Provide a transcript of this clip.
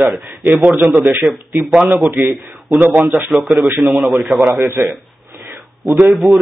এ পর্যন্ত দেশে 53 কোটি 49 লক্ষেরও বেশি নমুনা পরীক্ষা করা হয়েছে। উদয়পুর।